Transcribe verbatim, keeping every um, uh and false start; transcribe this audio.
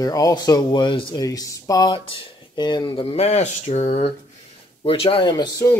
There also was a spot in the master, which I am assuming.